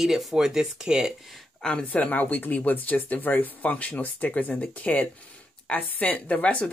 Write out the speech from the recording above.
Needed for this kit to set up my weekly was just the very functional stickers in the kit. I sent the rest of